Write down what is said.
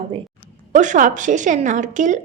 হবে। ও সবশেষে নারকেল।